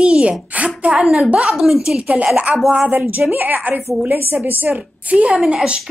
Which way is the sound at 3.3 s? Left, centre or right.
Right.